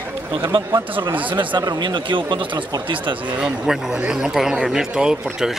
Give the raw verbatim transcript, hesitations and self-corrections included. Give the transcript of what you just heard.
Don Germán, ¿cuántas organizaciones están reuniendo aquí o cuántos transportistas y de dónde? Bueno, no podemos reunir todo porque